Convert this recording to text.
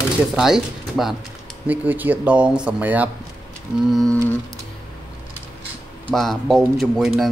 អធិស្ឋានបាទនេះគឺជាដងសម្រាប់បាទបូមជាមួយនឹង។